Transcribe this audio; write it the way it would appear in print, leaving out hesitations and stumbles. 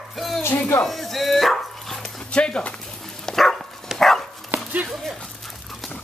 Chico! Chico! Chico, come here.